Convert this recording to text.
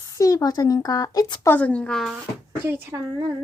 C 버전인가 H 버전인가 기억이 잘 안 나는데.